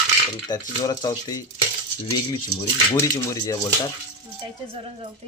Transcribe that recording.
पण त्याची जोरात चावते वेगळी चिंबोरी, गोरी चिंबोरी जे बोलतात. त्याच्या जोरात जाऊ.